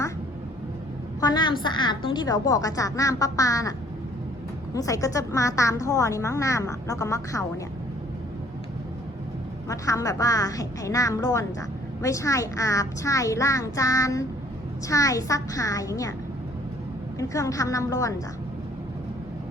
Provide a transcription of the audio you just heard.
พอน้ำสะอาดตรงที่แบบบอกอะจากน้ำประปาน่ะ สงสัยก็จะมาตามท่อนี่มั้งน้ำอะแล้วก็มาเข่าเนี่ย มาทำแบบว่าให้น้ำร้อนจ้ะไว้ใช้อาบใช้ล้างจาน ใช้ซักผ้าอย่างเงี้ย เป็นเครื่องทำน้ำร้อนจ้ะ